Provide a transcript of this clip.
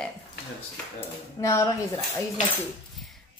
No, don't use it. I'll use my key.